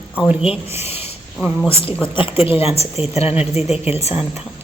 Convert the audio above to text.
ಅವ್ರಿಗೆ ಮೋಸ್ಟ್ಲಿ ಗೊತ್ತಾಗ್ತಿರ್ಲಿಲ್ಲ ಅನಿಸುತ್ತೆ ಈ ಥರ ನಡೆದಿದೆ ಕೆಲಸ ಅಂತ.